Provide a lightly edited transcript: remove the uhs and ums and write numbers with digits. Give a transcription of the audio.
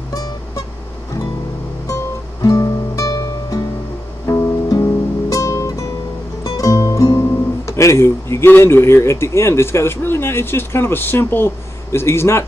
Anywho, you get into it here. At the end, it's got this really nice, it's just kind of a simple, he's not